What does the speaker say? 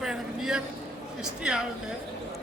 எனக்கு நியர் 60 ஆகுது.